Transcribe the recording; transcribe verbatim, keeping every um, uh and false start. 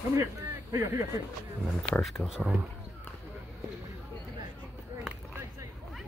And then first goes home.